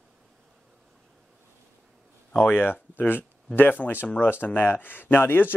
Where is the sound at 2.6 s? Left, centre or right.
Left.